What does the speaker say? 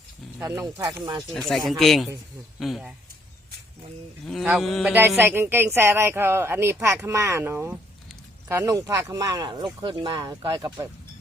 เขานุ่งผ้าขาวม้า ใส่กางเกง จ้ะเขาไม่ได้ใส่กางเกงใส่อะไรเขาอันนี้ผ้าขาวม้าเนาะเขานุ่งผ้าขาวม้าลุกขึ้นมาก้อยก็ไป